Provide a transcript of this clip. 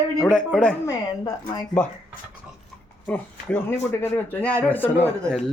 എവിടെ എവിടെ? വേണ്ട. ബാ. അയ്യോ. ഇനി കുട്ടിക്കറി വെച്ചോ, ഞാൻ ആരും എടുത്തോണ്ട് പോരുത്.